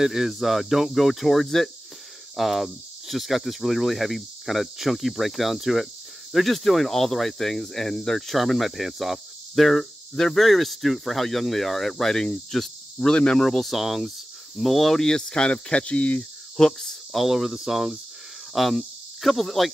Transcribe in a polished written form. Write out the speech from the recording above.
It is Don't Go Towards It. It's just got this really, really heavy kind of chunky breakdown to it. They're just doing all the right things, and they're charming my pants off. They're very astute for how young they are at writing just really memorable songs, melodious, kind of catchy hooks all over the songs. Couple of, like,